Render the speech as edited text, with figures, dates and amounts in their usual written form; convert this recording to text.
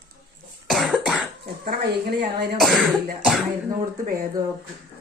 എത്ര വയ്യെങ്കിലും ഞങ്ങളതിനെ ഒന്നും ചെയ്യില്ല, മരുന്ന് കൊടുത്ത് ഭേദമാക്കും.